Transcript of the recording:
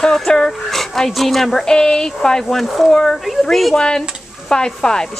Coulter, ID number A5143155.